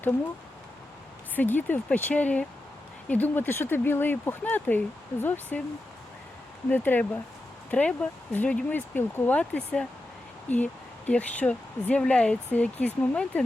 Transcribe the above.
Тому сидіти в печері і думати, що ти білий і пухнатий, зовсім не треба. Треба з людьми спілкуватися, і якщо з'являються якісь моменти.